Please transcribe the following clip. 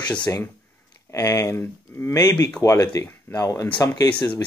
Purchasing and maybe quality. Now, in some cases, we